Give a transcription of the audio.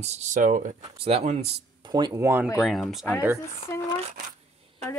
So that one's 0.1 grams under. How does this thing work?